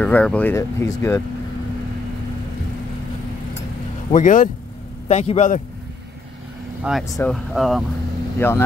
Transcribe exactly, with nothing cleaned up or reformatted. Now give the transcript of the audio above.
Verbally that he's good. We're good? Thank you, brother. All right, so um, y'all know.